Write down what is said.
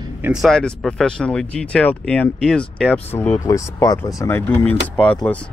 Inside is professionally detailed and is absolutely spotless, and I do mean spotless.